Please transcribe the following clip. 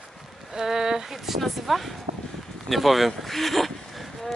Jak to się nazywa? Nie powiem.